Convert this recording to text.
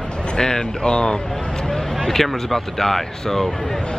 And the camera's about to die, so.